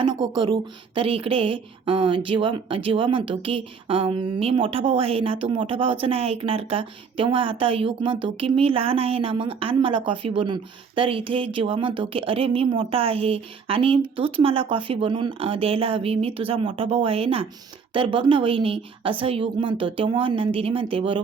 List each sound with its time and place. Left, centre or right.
0.0 s speech: centre